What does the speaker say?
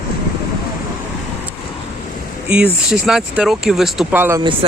Із 16 років виступала в місцевому.